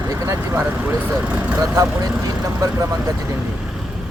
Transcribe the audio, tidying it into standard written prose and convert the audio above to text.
एकनाथजी Maharaj गोळेसर रथापुढे 3 number क्रमांकाची दिंडी.